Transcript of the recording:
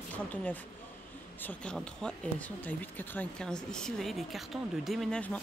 39 sur 43 et elles sont à 8,95. Ici, vous avez des cartons de déménagement.